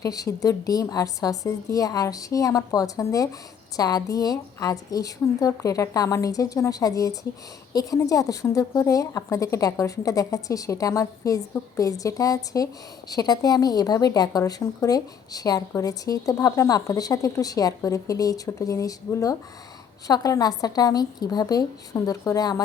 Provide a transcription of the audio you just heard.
সিদ্ধ ডিম আর সসেজ দিয়ে আর সেই আমার পছন্দের চা দিয়ে আজ এই সুন্দর প্লেটারটা আমার নিজের জন্য সাজিয়েছি। এখানে যে এত সুন্দর করে আপনাদেরকে ডেকোরেশনটা দেখাচ্ছি, সেটা আমার ফেসবুক পেজ যেটা আছে সেটাতে আমি এভাবে ডেকোরেশন করে শেয়ার করেছি। তো ভাবলাম আপনাদের সাথে একটু শেয়ার করে ফেলি এই ছোটো জিনিসগুলো। সকালে নাস্তাটা আমি কিভাবে সুন্দর করে আমার।